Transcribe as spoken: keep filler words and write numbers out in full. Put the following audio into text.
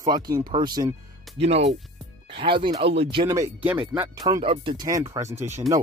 Fucking person, you know, having a legitimate gimmick, not turned up to ten presentation. No.